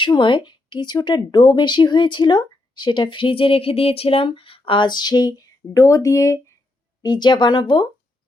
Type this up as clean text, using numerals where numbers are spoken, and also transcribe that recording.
সময় কিছুটা ডো বেশি হয়েছিল, সেটা ফ্রিজে রেখে দিয়েছিলাম। আজ সেই ডো দিয়ে পিৎজা বানাবো।